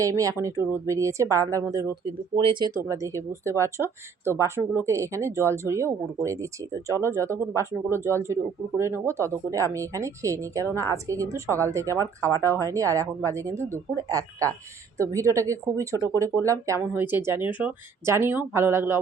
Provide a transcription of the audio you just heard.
টাইমে এখন একটু রোদ বেরিয়েছে, বারান্দার মধ্যে রোদ কিন্তু পড়েছে, তোমরা দেখে বুঝতে পারছো। তো বাসনগুলোকে এখানে জল ঝরিয়ে উপর করে দিচ্ছি। তো চলো যতক্ষণ বাসনগুলো জল ঝরিয়ে উপর করে নেবো ততক্ষণে আমি এখানে খেয়ে নিই, কেননা আজকে কিন্তু সকাল থেকে আমার খাওয়াটাও হয়নি, আর এখন বাজে কিন্তু দুপুর 1টা। তো ভিডিওটাকে খুবই ছোট করে করলাম, কেমন হয়েছে জানিও, ভালো লাগলে।